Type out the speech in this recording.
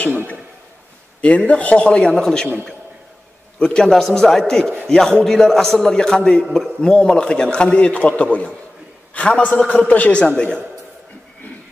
Mumkin. Endi xohlaganini qilish mumkin. O'tgan darsimizda aytdik, yahudiylar asrlarga qanday bir muomala qilgan, qanday e'tiqodda bo'lgan. Hammasini qirib tashlaysan degan.